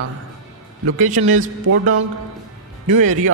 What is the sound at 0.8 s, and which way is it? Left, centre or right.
Speech, right.